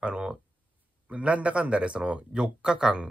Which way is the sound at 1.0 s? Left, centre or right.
Right.